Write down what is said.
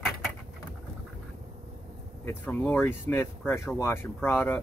It's from Lori Smith Pressure Washing Products.